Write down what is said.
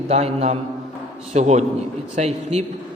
дай нам сьогодні. І цей хліб